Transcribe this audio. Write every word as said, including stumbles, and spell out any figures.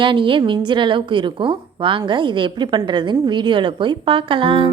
பிரியாணியே மிஞ்சுற அளவுக்கு இருக்கும். வாங்க, இதை எப்படி பண்ணுறதுன்னு வீடியோவில் போய் பார்க்கலாம்.